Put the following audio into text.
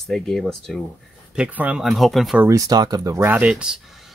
They gave us to pick from. I'm hoping for a restock of the rabbit.